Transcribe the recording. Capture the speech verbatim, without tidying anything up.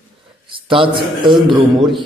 Stați în drumuri.